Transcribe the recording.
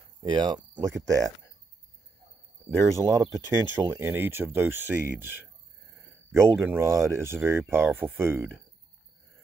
Yeah, look at that. There's a lot of potential in each of those seeds. Goldenrod is a very powerful food.